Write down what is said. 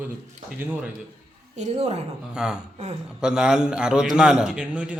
200 ഇത്. 200ആണോ? ആ, അപ്പം 4 64. 800.